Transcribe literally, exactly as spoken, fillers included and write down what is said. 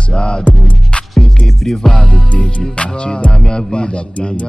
Fiquei privado, perdi parte da minha vida pelo.